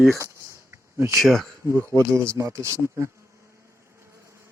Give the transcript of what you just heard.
Їх очах виходила з маточника.